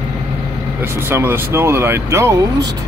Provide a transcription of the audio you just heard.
This is some of the snow that I dozed.